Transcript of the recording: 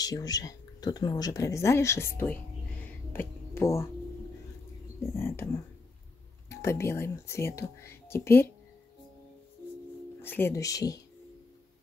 Уже. Тут мы уже провязали шестой по белому цвету. Теперь следующий.